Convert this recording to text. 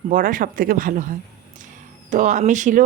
বড়া সবথেকে ভালো হয়। তো আমি শিলেও।